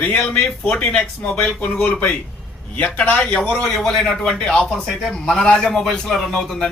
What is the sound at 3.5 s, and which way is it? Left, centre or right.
Speech, centre.